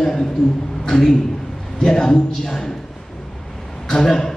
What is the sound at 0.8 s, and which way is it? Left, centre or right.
A man's voice, centre.